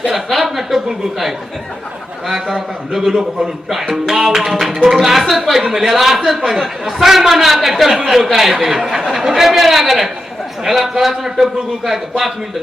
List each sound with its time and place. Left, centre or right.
0.1 s a woman's voice: centre
2.9 s a man's voice: centre
4.2 s music: right
4.9 s a man's voice: centre